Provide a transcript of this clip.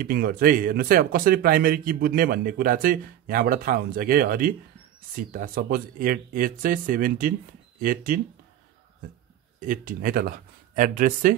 Keeping गर्छु है। हेर्नुहोस् है, अब कसरी प्राइमेरी की बुझ्ने भन्ने कुरा चाहिँ यहाँबाट थाहा हुन्छ कि। हरि सीता, सपोज एज चाहिँ 17 18 18 है त। ल, एड्रेस चाहिँ।